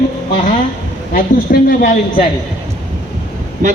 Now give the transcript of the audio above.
మహా అదృష్టంగా భావించాలి.